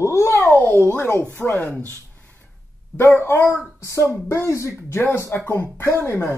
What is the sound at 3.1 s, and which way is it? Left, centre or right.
Speech, left.